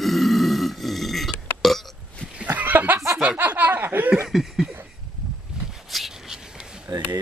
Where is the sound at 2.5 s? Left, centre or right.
Right.